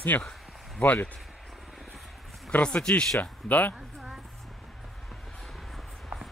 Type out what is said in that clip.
Снег валит. Красотища, да? Ага.